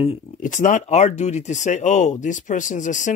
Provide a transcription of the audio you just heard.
It's not our duty to say, oh, this person's a sinner.